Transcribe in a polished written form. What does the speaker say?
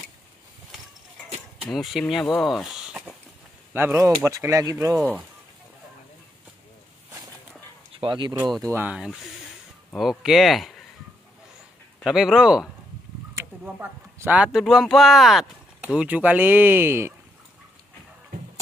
Musimnya, bos. Lah bro, buat sekali lagi bro. Sekali lagi bro, tuh ah. Oke. Berapa ya, bro? 124. 124. 7 kali.